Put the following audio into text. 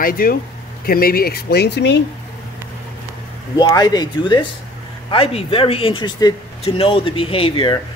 I do can maybe explain to me why they do this. I'd be very interested to know the behavior.